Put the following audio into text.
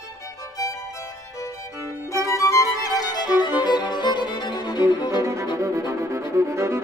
(no speech)